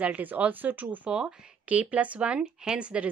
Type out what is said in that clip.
Result is also true for k plus 1. Hence the